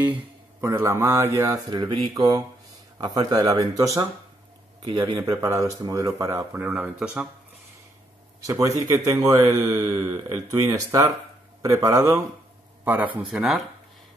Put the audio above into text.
Poner la malla, hacer el brico, a falta de la ventosa, que ya viene preparado este modelo para poner una ventosa. Se puede decir que tengo el Twin Star preparado para funcionar.